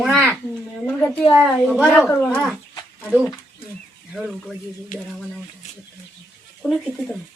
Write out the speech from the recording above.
મહેમાન ગતિ આયા, એવું ના કરવાનું. આડું હેડો, લૂંટવા જઈએ છીએ, ડરાવવાના. કોને કીધું તમે?